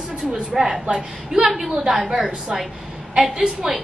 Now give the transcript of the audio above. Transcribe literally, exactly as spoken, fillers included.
Listen to is rap. Like, you gotta be a little diverse. Like, at this point,